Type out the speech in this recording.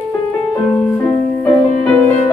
(no speech)